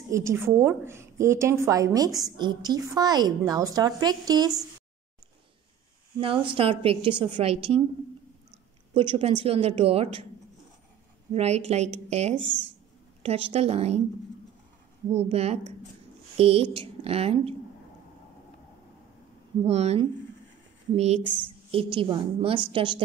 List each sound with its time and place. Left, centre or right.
0.1 s a woman's voice: centre
6.1 s a woman's voice: right
9.4 s a woman's voice: right
11.3 s a woman's voice: right
12.4 s speech: right
13.2 s a woman's voice: right
15.0 s a woman's voice: right
19.6 s a woman's voice: right